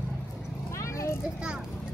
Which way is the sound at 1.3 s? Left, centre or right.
Centre.